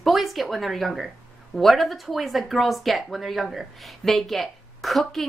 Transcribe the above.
Boys get when they're younger? What are the toys that girls get when they're younger? They get cooking.